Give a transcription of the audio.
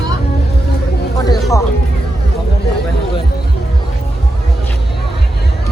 คนถือของ ขอเงินไปให้เพื่อน